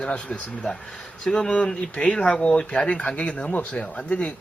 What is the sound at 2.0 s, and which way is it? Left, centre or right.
Speech, left.